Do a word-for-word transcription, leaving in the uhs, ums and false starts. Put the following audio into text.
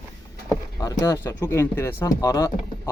Arkadaşlar çok enteresan ara.